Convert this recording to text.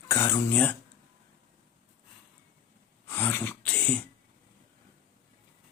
Karunya 600.